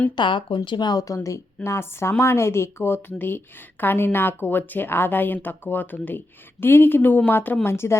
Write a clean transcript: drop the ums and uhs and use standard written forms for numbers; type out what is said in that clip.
అంతా కొంచెమే అవుతుంది, నా శ్రమ అనేది ఎక్కువ అవుతుంది, కానీ నాకు వచ్చే ఆదాయం తక్కువ అవుతుంది. దీనికి నువ్వు మాత్రం మంచిదా.